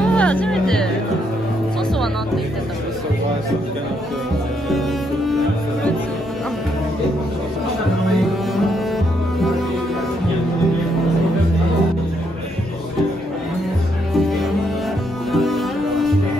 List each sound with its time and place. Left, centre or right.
0.0 s music: centre
4.6 s music: centre
15.3 s music: centre